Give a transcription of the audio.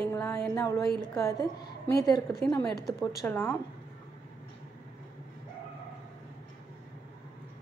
இல்லைங்களா, எண்ணெய் அவ்வளோவா இழுக்காது. மீதம் இருக்கிறதையும் நம்ம எடுத்து போட்டுடலாம்.